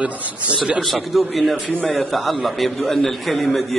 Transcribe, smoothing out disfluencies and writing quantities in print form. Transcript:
ماشي كلشي كذوب، إن فيما يتعلق يبدو أن الكلمة.